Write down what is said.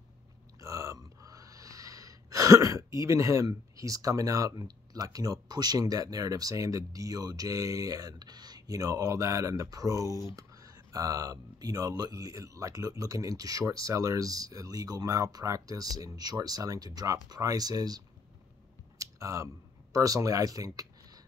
Even him, he's coming out and, like, you know, pushing that narrative, saying the DOJ and, you know, all that and the probe, you know, looking into short sellers, legal malpractice and short selling to drop prices. Personally, I think